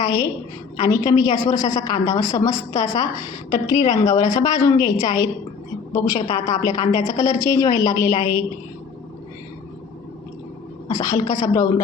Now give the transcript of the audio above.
आहे आणि कमी गॅसवर असा कांदा मस्त मस्त असा तपकिरी रंगावर असा भाजून घ्यायचा आहे. बघू शकता, आता आपल्या कांद्याचा कलर चेंज व्हायला लागलेला आहे, असा हलकासा ब्राऊन.